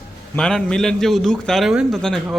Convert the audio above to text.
મારા ને મિલન જેવું દુઃખ તારે હોય ને તો તને ખબર.